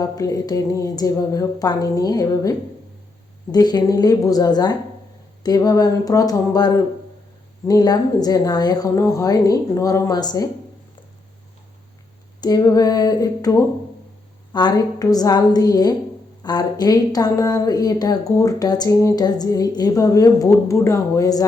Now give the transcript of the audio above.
প্লেটে নিয়ে যেভাবে হোক পানি নিয়ে এভাবে দেখে নিলেই বোঝা যায়। তো এভাবে আমি প্রথমবার নিলাম যে না, এখনও হয়নি, নরম আছে। তো এভাবে একটু আর একটু জাল দিয়ে, আর এই টানার এটা গুড়টা চিনিটা যে এভাবে বুটবুডা হয়ে যায়।